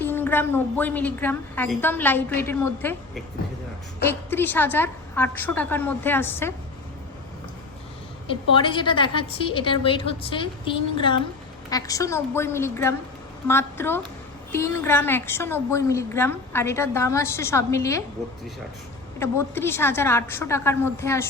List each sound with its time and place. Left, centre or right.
0.0 s a woman's voice: centre
8.3 s a woman's voice: centre
19.2 s a woman's voice: centre